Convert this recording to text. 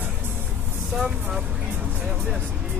Sam a appris à Hervé à skier.